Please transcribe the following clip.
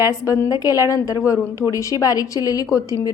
Gas बंद केल्यानंतर वरून थोडीशी बारीक चिरलेली कोथिंबीर.